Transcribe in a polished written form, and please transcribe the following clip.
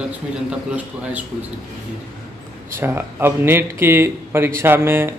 Lakshmi Janata +2 high school से किए। अच्छा, अब नेट की परीक्षा में।